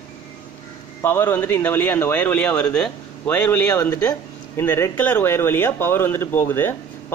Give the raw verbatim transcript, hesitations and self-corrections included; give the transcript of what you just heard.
Power வந்துட்டு இந்த வழியாக அந்த ஒயர் வழியாக வருது. ஒயர் வழியாக வந்துட்டு இந்த red colour wire வழியாக பவர் வந்துட்டு போகுது.